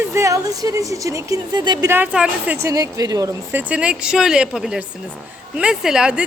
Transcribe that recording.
Size alışveriş için ikinize de birer tane seçenek veriyorum. Seçenek şöyle yapabilirsiniz. Mesela.